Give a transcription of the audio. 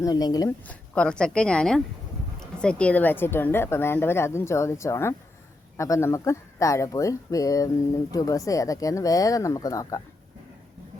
ഒന്നുമില്ലെങ്കിലും കുറച്ചൊക്കെ ഞാൻ സെറ്റ് ചെയ്ത് വെച്ചിട്ടുണ്ട്. അപ്പോൾ വേണ്ടവർ അതും ചോദിച്ചോണം. അപ്പം നമുക്ക് താഴെ പോയി ട്യൂബേഴ്സ് ഏതൊക്കെയാണെന്ന് വേഗം നമുക്ക് നോക്കാം.